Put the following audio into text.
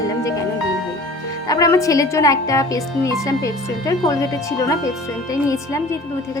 যে কেন বিল হয়। তারপরে আমার ছেলের জন্য একটা পেস্ট নিয়েছিলাম পেপসোডেন্টের, কোলগেটে ছিল না, পেপসোডেন্টটাই নিয়েছিলাম, যেহেতু দূর থেকে।